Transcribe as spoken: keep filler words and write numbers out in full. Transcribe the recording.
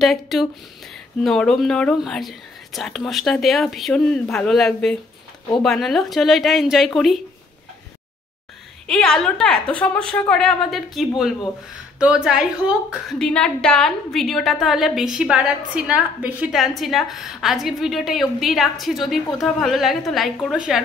একটু নরম নরম আর চাট মশলা দেওয়া ভীষণ ভালো লাগবে। ও বানালো, চলো এটা এনজয় করি। এই আলোটা এত সমস্যা করে আমাদের, কি বলবো। তো যাই হোক, ডিনার ডান। ভিডিওটা তাহলে বেশি বাড়াচ্ছি না, বেশি টানছি না, আজকের ভিডিওটা এই অবধিই রাখছি। যদি কোথাও ভালো লাগে তো লাইক করো, শেয়ার।